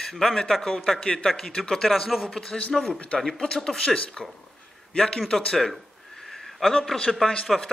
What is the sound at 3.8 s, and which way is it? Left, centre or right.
A man's voice, left.